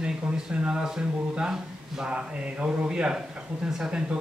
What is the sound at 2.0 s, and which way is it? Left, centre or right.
Speech, right.